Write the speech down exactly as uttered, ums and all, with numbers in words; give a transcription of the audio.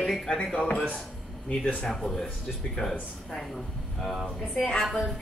I think I think all of us need to sample this just because. Try mo. Um, Kasi apple.